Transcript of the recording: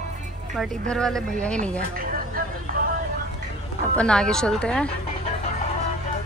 But इधर वाले भैया ही नहीं है। अपन आगे चलते हैं।